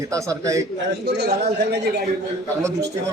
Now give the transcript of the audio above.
हितासारखा एक चांगला दृष्टिकोन.